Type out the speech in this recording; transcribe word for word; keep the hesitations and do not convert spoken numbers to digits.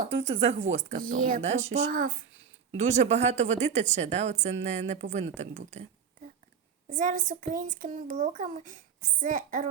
Тут загвоздка в тому, Є, да, що ж пропав. Дуже багато води тече, да? Оце не, не повинно так бути. Зараз українськими блоками все.